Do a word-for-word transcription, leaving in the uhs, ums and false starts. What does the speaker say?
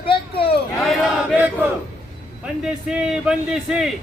ಬೇಕು. ಬಂಧಿಸಿ, ಬಂಧಿಸಿ.